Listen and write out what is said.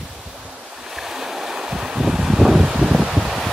(no speech)